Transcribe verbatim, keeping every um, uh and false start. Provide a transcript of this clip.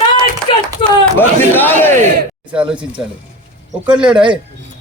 ఆలోచించాలి. ఒక్కడు లేడా?